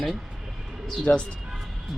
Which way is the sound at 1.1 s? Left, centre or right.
Left.